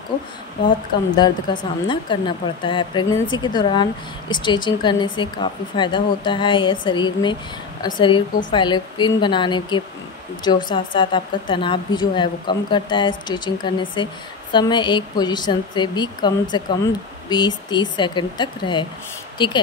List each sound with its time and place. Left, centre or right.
1.1 s speech: centre